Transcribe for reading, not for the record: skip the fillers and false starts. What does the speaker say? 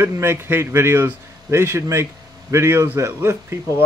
Shouldn't make hate videos. They should make videos that lift people